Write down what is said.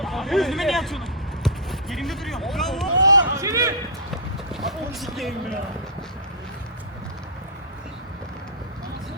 Önüme niye atıyorsun? Yerimde duruyorum. Bravo. Sikeyim ya.